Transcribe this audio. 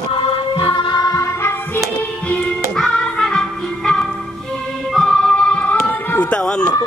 歌わんの。